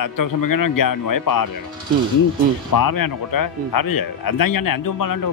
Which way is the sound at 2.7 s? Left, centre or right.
Left.